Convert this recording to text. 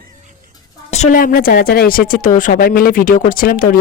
আসলে আমরা যারা যারা এসেছি তো সবাই মিলে ভিডিও করছিলাম, তো।